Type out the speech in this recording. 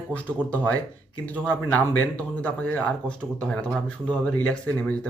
কষ্ট করতে হয়, কিন্তু যখন আপনি নামবেন তখন কিন্তু আপনাকে আর কষ্ট করতে হয় না, তখন আপনি সুন্দরভাবে রিল্যাক্সে নেমে যেতে।